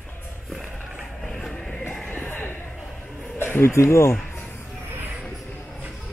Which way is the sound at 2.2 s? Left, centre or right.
Left.